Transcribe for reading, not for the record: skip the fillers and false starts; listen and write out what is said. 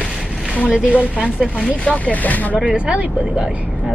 Como les digo, el pants de Juanito, que pues no lo he regresado y pues digo, ay, a